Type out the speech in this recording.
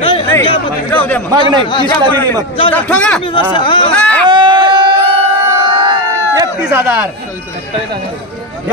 मग नाही, 30 ला बी नाही मग. 31,000.